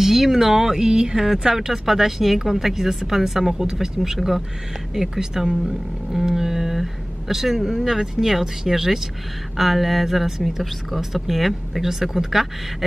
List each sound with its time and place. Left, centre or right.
0.0 s speech: centre
9.6 s a sound: centre
11.1 s speech: centre